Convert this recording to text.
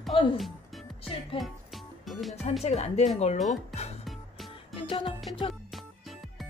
아유, 실패. 우리는 산책은 안 되는 걸로. 괜찮아, 괜찮아.